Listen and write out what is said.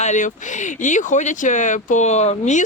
І ходять по місту.